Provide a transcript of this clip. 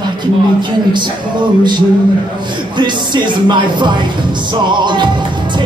I can make an explosion. This is my fight song.